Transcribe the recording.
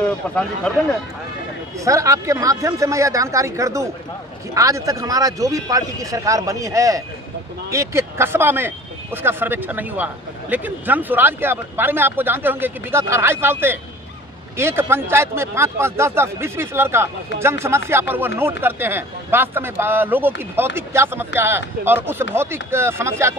प्रशांत जी कर देंगे? सर, आपके माध्यम से मैं यह जानकारी कर दूं कि आज तक हमारा जो भी पार्टी की सरकार बनी है, एक एक कस्बा में उसका सर्वेक्षण नहीं हुआ। लेकिन जन स्वराज के बारे में आपको जानते होंगे कि विगत 2.5 साल से एक पंचायत में 5-5, 10-10, 20-20 लड़का जन समस्या पर वह नोट करते हैं। वास्तव में लोगों की भौतिक क्या समस्या है और उस भौतिक समस्या को।